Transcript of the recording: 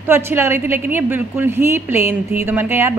तो अच्छी लग रही थी, लेकिन ये बिल्कुल ही प्लेन थी। तो मैंने कहा यार।